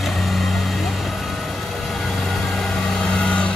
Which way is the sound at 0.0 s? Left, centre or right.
Centre.